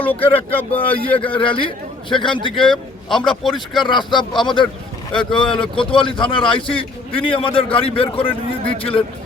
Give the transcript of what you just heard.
লোকের একটা র্যালি, সেখান থেকে আমরা পরিষ্কার রাস্তা, আমাদের কোতোয়ালি থানার আইসি তিনি আমাদের গাড়ি বের করে দিচ্ছিলেন।